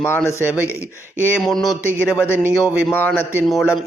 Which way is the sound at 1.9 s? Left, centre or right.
Left.